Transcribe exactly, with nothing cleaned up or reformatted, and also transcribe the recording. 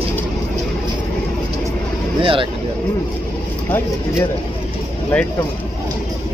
नहीं आ रहा क्लियर। हाँ, क्लियर है, लाइट कम।